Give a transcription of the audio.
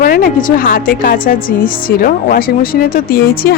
না কিছু হাতে কাচার জিনিস ছিল, ওয়াশিং মেশিনে তো দিয়েইছি,